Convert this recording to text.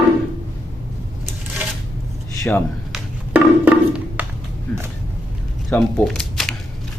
9. 10.